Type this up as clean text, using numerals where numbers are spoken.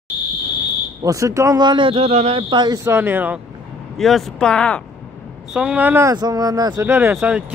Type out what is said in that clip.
我是刚刚列车的那112年哦，1月18号，松山站16:39。